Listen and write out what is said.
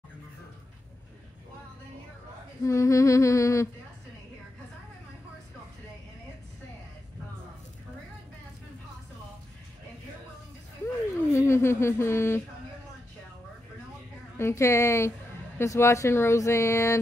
Well, then you're obviously destiny here, because I read my horoscope today and it said, career advancement possible if you're willing to sweep up on your lunch hour for no apparent Okay, just watching Roseanne.